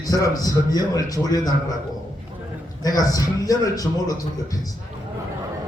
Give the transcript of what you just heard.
이 사람 서미영을 조련하느라고 내가 3년을 주먹으로 두들겨 팼어.